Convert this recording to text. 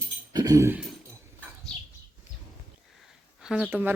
હા, તો મારા.